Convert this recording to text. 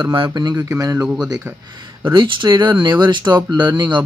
My opinion, क्योंकि मैंने लोगों को देखा है। Rich trader never stop learning.